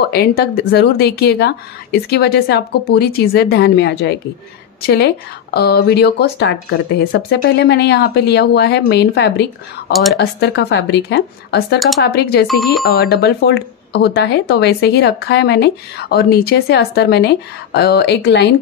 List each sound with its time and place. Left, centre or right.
0.1 s speech: left
12.4 s speech: centre
12.8 s speech: left